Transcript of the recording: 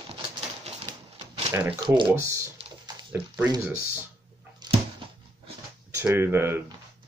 And of course, it brings us to the